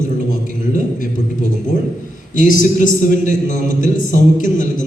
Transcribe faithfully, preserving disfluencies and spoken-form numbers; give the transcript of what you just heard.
മുതലുള്ള വാക്യങ്ങളിൽ മേപ്പോട്ട് പോകുമ്പോൾ യേശുക്രിസ്തുവിന്റെ നാമത്തിൽ സൗഖ്യം നൽകുന്ന.